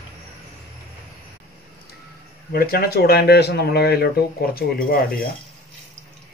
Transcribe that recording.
വെളിച്ചെണ്ണ ചൂടായതിന്റെ ശേഷം നമ്മൾ അതിലോട്ട് കുറച്ച് ഉലുവ ആഡ് ചെയ്യുക.